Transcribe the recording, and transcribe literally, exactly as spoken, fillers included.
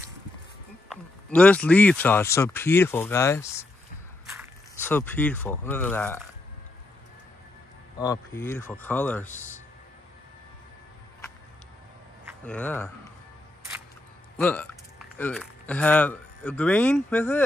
Those leaves are so beautiful, guys. So beautiful. Look at that. All beautiful colors. Yeah. Look, it have green with it.